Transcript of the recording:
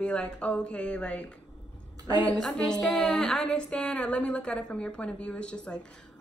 Be like, oh, okay, like, I understand, or let me look at it from your point of view. It's just like,